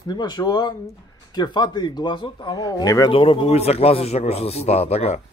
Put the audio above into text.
Снимаш ова, ќе фати и гласот, ама ова Не бе, добро, бубица класична која што се става, така?